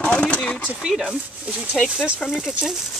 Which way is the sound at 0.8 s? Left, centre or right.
Centre.